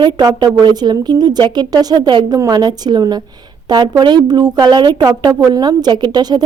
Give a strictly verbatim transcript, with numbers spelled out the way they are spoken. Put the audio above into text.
টপটা পরেছিলাম, কিন্তু জ্যাকেটটার সাথে একদম মানাচ্ছিল না। তারপরে এই ব্লু কালারের টপটা পরলাম, জ্যাকেটটার সাথে।